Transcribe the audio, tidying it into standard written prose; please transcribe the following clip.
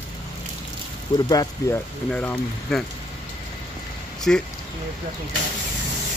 Where the bats be at in that vent. See it? Yeah, it's definitely.